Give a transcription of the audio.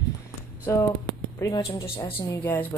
So, pretty much I'm just asking you guys what